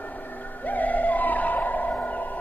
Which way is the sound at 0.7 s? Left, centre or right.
Left.